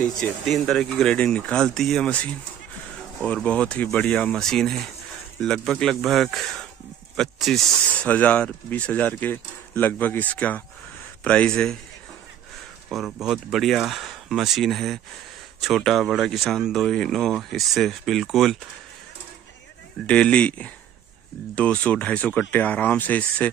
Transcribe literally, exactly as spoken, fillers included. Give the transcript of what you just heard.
नीचे तीन तरह की ग्रेडिंग निकालती है मशीन और बहुत ही बढ़िया मशीन है। लगभग लगभग पच्चीस हजार बीस हजार के लगभग इसका प्राइस है और बहुत बढ़िया मशीन है। छोटा बड़ा किसान दोनों इससे बिल्कुल डेली दो सौ ढाई सौ कट्टे आराम से इससे।